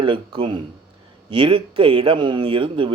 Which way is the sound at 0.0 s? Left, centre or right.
Right.